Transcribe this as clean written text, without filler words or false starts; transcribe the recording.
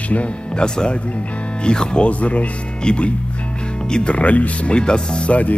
Досаден их возраст и быт, и дрались мы досаде.